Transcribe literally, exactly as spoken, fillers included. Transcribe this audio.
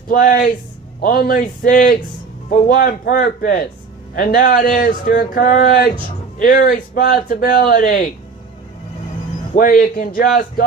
Place only seeks for one purpose, and that is to encourage irresponsibility, where you can just go.